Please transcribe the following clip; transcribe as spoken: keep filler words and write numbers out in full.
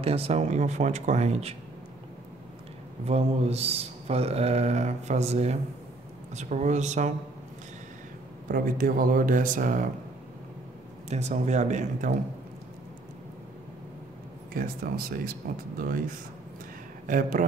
Tensão e uma fonte corrente. Vamos fa- é, fazer a superposição para obter o valor dessa tensão V A B. Então, questão seis ponto dois. É, para